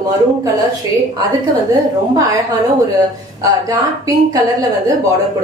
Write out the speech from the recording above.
Maroon colour shade, அதுக்கு வந்து ரொம்ப அழகான ஒரு டார்க் பிங்க் கலர்ல வந்து பார்டர்.